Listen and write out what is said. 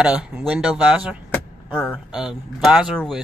Got a window visor, or a visor with